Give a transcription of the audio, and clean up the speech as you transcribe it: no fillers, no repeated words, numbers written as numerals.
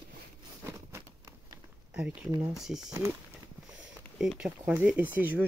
Avec une lance ici. Et cœur croisé. Et si je veux,